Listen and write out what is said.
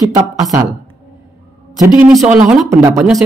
Kitab asal. Jadi ini seolah-olah pendapatnya Syekh.